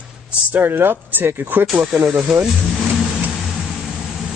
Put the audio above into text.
Start it up, take a quick look under the hood.